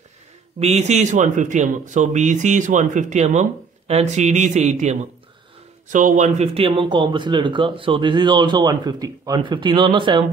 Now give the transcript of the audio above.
BC is 150 mm. So BC is 150 mm and CD is 80 mm. So 150 mm കോമ്പസിൽ എടുക്കുക. So this is also 150. 150 എന്ന് പറഞ്ഞാൽ 7.